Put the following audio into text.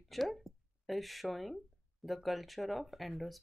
Picture is showing the culture of endosperm.